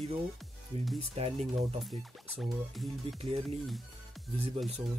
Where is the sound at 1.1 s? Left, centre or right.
Right.